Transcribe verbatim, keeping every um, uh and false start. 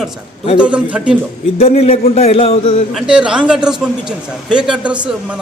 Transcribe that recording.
Sir two thousand థర్టీన్లో. ఇద్దరిని లేకుండా ఎలా అవుతుంది అది? అంటే రాంగ్ అడ్రస్ పంపించింది sir, fake address మన.